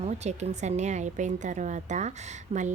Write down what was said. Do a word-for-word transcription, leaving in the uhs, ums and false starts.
Checkings అన్నీ అయిపోయిన తర్వాత మళ్ళీ.